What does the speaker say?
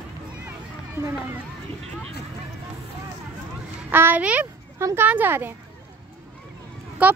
आरिफ, हम कहाँ जा रहे हैं?